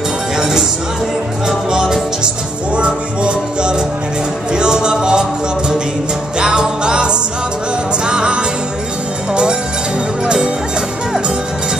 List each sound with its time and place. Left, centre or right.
0.4 s speech: centre
2.7 s music: right
6.4 s music: right